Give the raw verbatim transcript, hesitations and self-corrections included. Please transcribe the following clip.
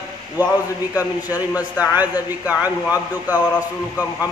Wa a'udzu bika min syarri ma sta'adza bika anhu 'abduka wa rasuluka Muhammad.